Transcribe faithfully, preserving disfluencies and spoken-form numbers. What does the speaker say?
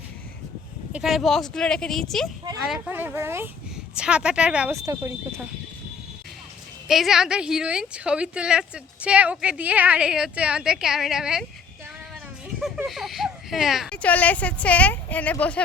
এখানে বক্সগুলো রেখে দিয়েছি। আর এখন এবার আমি ছাতাটার ব্যবস্থা করি কোথাও। এই যে আমাদের হিরোইন ছবি তুলে হচ্ছে ওকে দিয়ে, আর এই হচ্ছে আমাদের ক্যামেরাম্যান। হ্যাঁ, চলে এসেছে, এনে বসে।